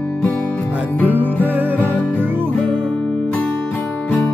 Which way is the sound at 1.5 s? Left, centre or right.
Right.